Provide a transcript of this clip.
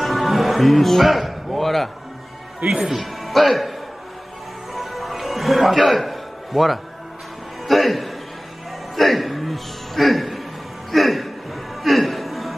Isso. Bora. Isso. Bora. Isso.